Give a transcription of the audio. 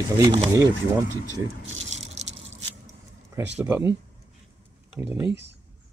You can leave them on here if you wanted to. Press the button underneath.